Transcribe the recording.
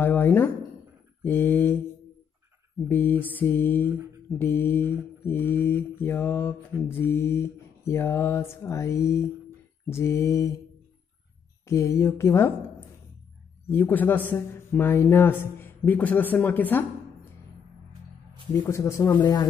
भयो हैन? A B C D E F G H I J K, यो के भयो? You को सदस्य माइनस बी को सदस्यमा के छ? बी को सदस्यमा हामीले यहाँ।